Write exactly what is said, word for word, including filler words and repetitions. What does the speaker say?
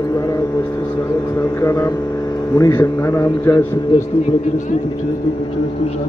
परिवार उपस्थित श्रावक श्राविकानां मुनि संघानां च शुभस्तु वृद्धिरस्तु तुष्टिरस्तु पुष्टिरस्तु।